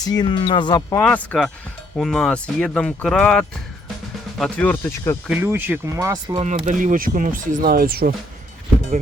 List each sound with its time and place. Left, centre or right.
0.0 s speech: centre
1.0 s speech: centre
5.3 s speech: centre
6.4 s speech: right